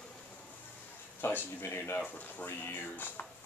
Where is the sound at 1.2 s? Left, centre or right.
Left.